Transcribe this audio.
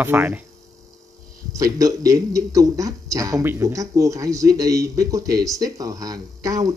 Phải này. Phải đợi đến những câu đáp trả của các cô gái dưới đây mới có thể xếp vào hàng cao.